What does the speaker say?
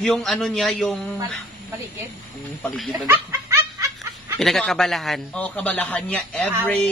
Yung ano niya, yung Paligid. Yung paligid na. Pinagkakabalahan. Oh, kabalahan niya every